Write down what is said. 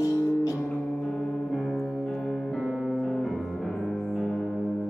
(no speech)